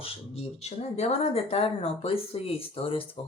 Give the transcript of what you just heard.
Дівчини, де вона детально описує історію свого.